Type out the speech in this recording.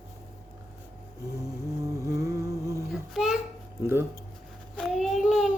എന്തോ?